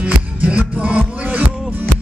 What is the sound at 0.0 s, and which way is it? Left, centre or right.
Music, right.